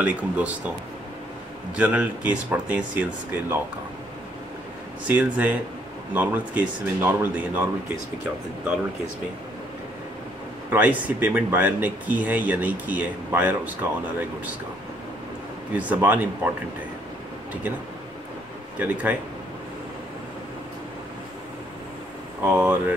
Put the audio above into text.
वालेकुम दोस्तों, general case पढ़ते हैं सेल्स के लॉ का। सेल्स है नॉर्मल केस में, नॉर्मल देखिए नॉर्मल केस में क्या होता है। नॉर्मल केस में प्राइस की पेमेंट बायर ने की है या नहीं की है, बायर उसका ऑनर है गुड्स का, क्योंकि ज़बान इंपॉर्टेंट है, ठीक है ना। क्या लिखा है, और।